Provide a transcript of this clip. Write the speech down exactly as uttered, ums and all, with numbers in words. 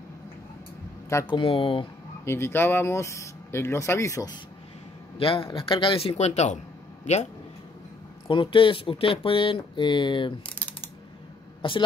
Tal como indicábamos en los avisos, ya las cargas de cincuenta ohm, ya. Con ustedes, ustedes pueden eh, hacer la